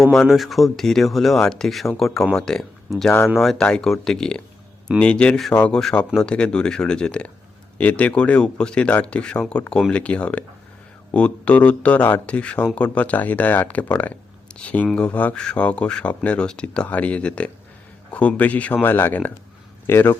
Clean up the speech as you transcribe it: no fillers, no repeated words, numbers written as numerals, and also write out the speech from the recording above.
মানুষ খুব ধীরে হলেও আর্থিক সংকট কমাতে যা নয় তাই করতে গিয়ে নিজের শখ ও স্বপ্ন থেকে দূরে সরে যেতে। এতে করে উপস্থিত আর্থিক সংকট কমলে কী হবে, উত্তরোত্তর আর্থিক সংকট বা চাহিদায় আটকে পড়ায় সিংহভাগ শখ ও স্বপ্নের অস্তিত্ব হারিয়ে যেতে খুব বেশি সময় লাগে না। এরকম।